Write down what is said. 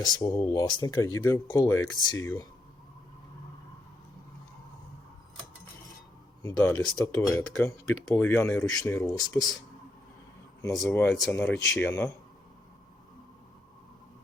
Свого власника, їде в колекцію. Далі статуетка під полив'яний ручний розпис. Називається "Наречена".